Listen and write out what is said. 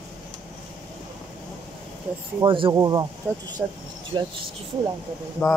Café. 3,20 €. Toi, tout ça, tu as tout ce qu'il faut là. Bah.